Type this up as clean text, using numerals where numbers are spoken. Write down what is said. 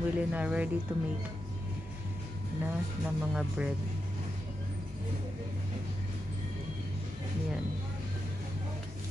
Bumili na ready to make na mga bread. Yan.